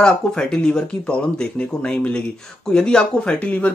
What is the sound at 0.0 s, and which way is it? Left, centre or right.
Speech, centre.